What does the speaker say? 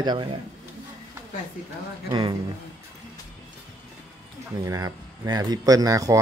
จำไม่ได้ 80แล้วอะ นี่นะครับแน่พี่เปิ้ลนาคอน